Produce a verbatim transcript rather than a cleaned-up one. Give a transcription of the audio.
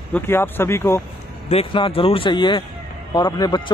जो कि आप सभी को देखना ज़रूर चाहिए और अपने बच्चों।